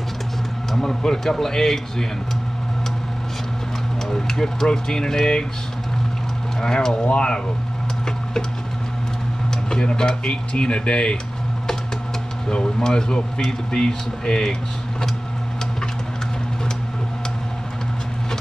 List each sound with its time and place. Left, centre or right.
0.7 s speech: centre
4.1 s speech: centre
6.6 s speech: centre
9.5 s speech: centre
12.4 s speech: left